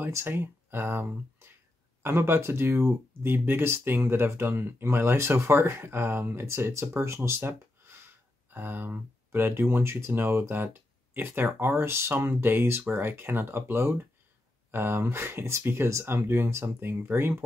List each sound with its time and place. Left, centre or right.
0.1 s speech: right
8.5 s speech: right